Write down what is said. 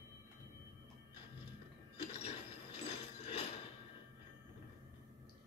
(no speech)